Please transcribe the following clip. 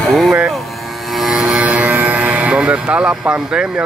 Donde está la pandemia.